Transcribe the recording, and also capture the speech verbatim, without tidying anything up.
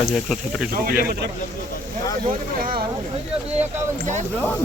છે એકસો છત્રીસ રૂપિયા.